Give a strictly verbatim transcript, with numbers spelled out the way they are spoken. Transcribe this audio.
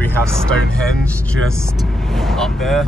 We have Stonehenge just up there.